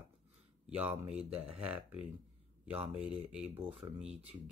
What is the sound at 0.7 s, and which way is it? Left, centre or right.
Speech, centre.